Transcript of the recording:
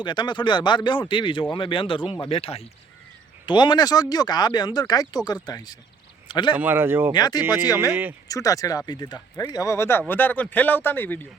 કે તમે થોડી વાર બહાર બેહો, ટીવી જોવો, અમે બે અંદર રૂમમાં બેઠા હી. તો મને શોખ ગયો કે આ બે અંદર કાંઈક તો કરતા હશે. એટલે તમારા જેવો ત્યાંથી પછી અમે છૂટાછેડા આપી દીધા. Ready? હવે વધારે વધારે કોઈ ફેલાવતા નહીં વિડીયો.